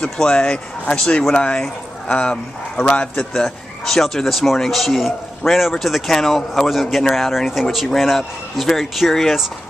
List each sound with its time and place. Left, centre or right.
0.0 s speech: centre
3.3 s speech: centre